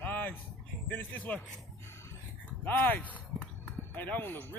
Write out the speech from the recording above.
Nice. Finish this one. Nice. Hey, that one looked real.